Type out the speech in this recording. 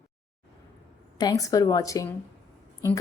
Thanks for watching. ఇంకా.